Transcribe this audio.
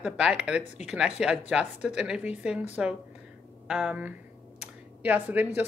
The back, and it's, you can actually adjust it and everything. So yeah, so let me just